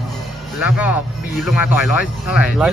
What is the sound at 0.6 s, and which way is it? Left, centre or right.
Speech, centre.